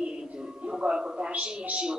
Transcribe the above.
Érintő jogalkotási és.